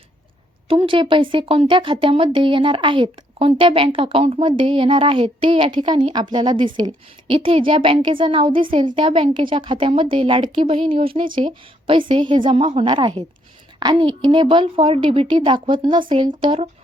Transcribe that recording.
तुमचे पैसे कोणत्या खात्यामध्ये येणार आहेत, कोणत्या बँक अकाउंटमध्ये येणार आहेत, ते या ठिकाणी आपल्याला दिसेल. इथे ज्या बँकेचं नाव दिसेल त्या बँकेच्या खात्यामध्ये लाडकी बहीण योजनेचे पैसे हे जमा होणार आहेत. आणि enable for DBT दाखवत नसेल तर.